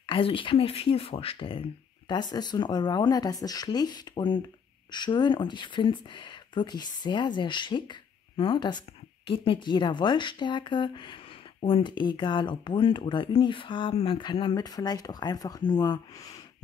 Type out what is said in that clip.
Also ich kann mir viel vorstellen. Das ist so ein Allrounder, das ist schlicht und schön und ich finde es wirklich sehr, sehr schick. Ne? Das geht mit jeder Wollstärke und egal ob bunt oder unifarben, man kann damit vielleicht auch einfach nur